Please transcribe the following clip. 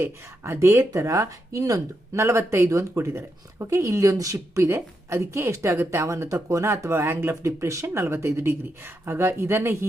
ಅದೇ ಥರ ಇನ್ನೊಂದು 45 ಅಂತ ಕೊಟ್ಟಿದ್ದಾರೆ. ಓಕೆ, ಇಲ್ಲಿ ಒಂದು ಶಿಪ್ ಇದೆ, ಅದಕ್ಕೆ ಎಷ್ಟಾಗುತ್ತೆ ಅವನತ ಕೋನ ಅಥವಾ angle of depression? 45 degree. ಆಗ ಇದನ್ನು.